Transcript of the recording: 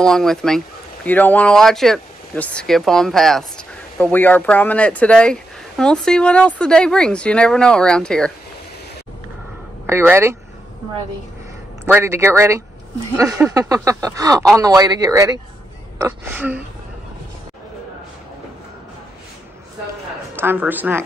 Along with me. If you don't want to watch it, just skip on past. But we are prominent today, and we'll see what else the day brings. You never know around here. Are you ready? I'm ready. Ready to get ready? On the way to get ready? Time for a snack.